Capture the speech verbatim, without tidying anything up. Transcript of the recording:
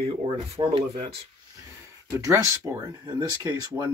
Or in a formal event. The dress sporran, in this case one.